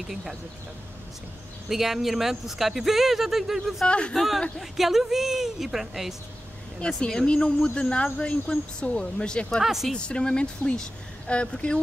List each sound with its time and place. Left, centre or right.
0.1 s speech: centre
1.7 s speech: centre
3.8 s speech: centre
4.1 s speech: centre
6.8 s speech: centre
9.6 s speech: centre
9.9 s speech: centre